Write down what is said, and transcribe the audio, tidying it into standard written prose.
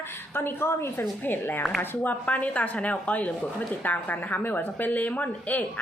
ตอนนี้ก็มี Facebook Page แล้วนะคะ ชื่อว่าป้านิตา Channel ก็อย่าลืมกดเข้าไปติดตามกันนะคะ ไม่ว่าจะเป็น Lemon Egg.